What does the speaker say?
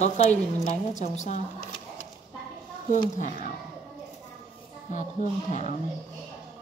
Có cây thì mình đánh ra trồng sau. Hương thảo, hạt hương thảo này.